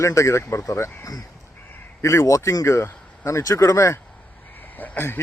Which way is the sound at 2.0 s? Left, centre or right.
Left.